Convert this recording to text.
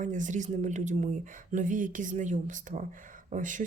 З різними людьми, нові якісь знайомства, щось.